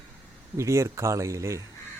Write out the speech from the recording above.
விடியற்காலையிலே.